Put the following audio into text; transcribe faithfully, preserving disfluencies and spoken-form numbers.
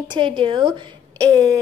To do is.